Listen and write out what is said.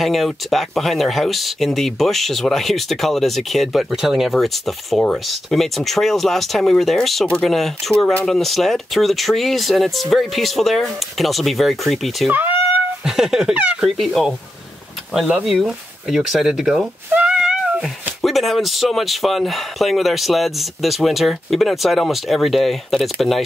Hang out back behind their house in the bush is what I used to call it as a kid, but we're telling Ever it's the forest. We made some trails last time we were there, so we're gonna tour around on the sled through the trees, and it's very peaceful there. It can also be very creepy too. It's creepy? Oh, I love you. Are you excited to go? We've been having so much fun playing with our sleds this winter. We've been outside almost every day that it's been nice.